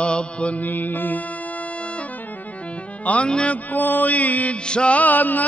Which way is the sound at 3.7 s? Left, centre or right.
Left.